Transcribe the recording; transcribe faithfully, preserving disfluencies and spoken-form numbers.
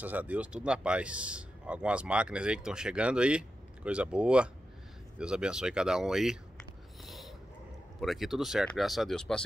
Graças a Deus, tudo na paz. Algumas máquinas aí que estão chegando aí, coisa boa. Deus abençoe cada um aí. Por aqui tudo certo, graças a Deus. Passei.